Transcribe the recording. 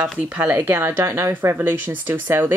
Lovely palette. Again, I don't know if Revolution still sell this.